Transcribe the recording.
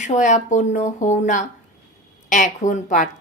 সংশয়াপন্ন হও না। এখন।